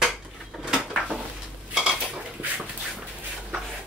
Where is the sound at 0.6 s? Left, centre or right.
Centre.